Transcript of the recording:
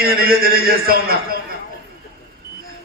నేను ఇదే తెలియజేస్తా ఉన్నా.